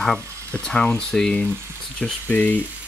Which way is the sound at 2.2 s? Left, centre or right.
Left.